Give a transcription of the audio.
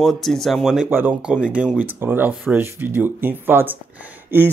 Thing Simon Ekpa don come again with another fresh video. In fact, e.